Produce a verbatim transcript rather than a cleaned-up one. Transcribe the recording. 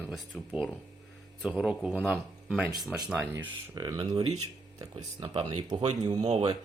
Ось цю пору. Цього року вона менш смачна, ніж минулоріч. Якось, напевне, і погодні умови.